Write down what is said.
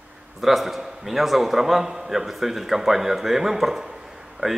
Здравствуйте, меня зовут Роман, я представитель компании RDM Import.